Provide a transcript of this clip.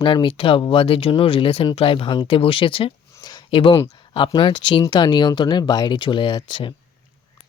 আপনার মিথ্যা অপবাদের জন্য রিলেশন প্রায় ভাঙতে বসেছে এবং আপনার চিন্তা নিয়ন্ত্রণের বাইরে চলে যাচ্ছে।